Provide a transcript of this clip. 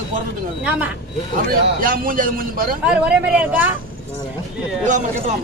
பிறந்ததுங்க. ஆமா. அப்படியே என் மூஞ்சி அது மூஞ்சி பாரு. பாரு, ஒரே மாதிரியா இருக்கா? வாமா, கிட்ட வாமா.